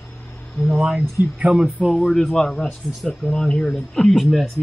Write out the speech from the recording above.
And the lines keep coming forward. There's a lot of rust and stuff going on here and a huge mess.